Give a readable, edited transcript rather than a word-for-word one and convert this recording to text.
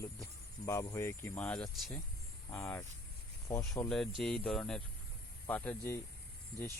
ভাব হয়ে কি মারা যাচ্ছে। আর ফসলের যেই ধরনের পাটের যে।